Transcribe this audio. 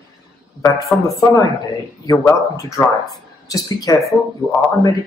But from the following day, you're welcome to drive. Just be careful, you are on medication.